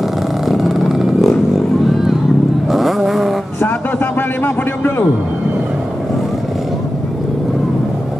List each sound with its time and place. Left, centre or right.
0.5 s vehicle: centre
2.7 s vehicle: centre
3.6 s a sound: left